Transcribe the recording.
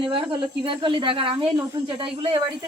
এবার করলো কি বের করলি দেখ। আর আমি এই নতুন চাটাইগুলো এ বাড়িতে।